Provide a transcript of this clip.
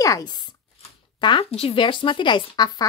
Tá? Diversos materiais.